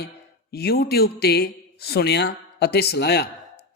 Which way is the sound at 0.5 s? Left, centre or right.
Left.